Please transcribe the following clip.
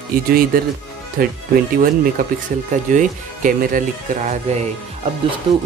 ये जो इधर 21 मेगापिक्सल का जो है कैमरा लिख कर आ गया है। अब दोस्तों।